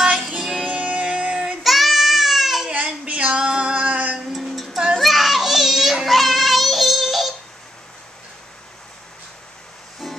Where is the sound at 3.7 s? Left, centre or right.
Right.